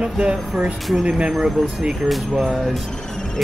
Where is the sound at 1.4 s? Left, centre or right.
Centre.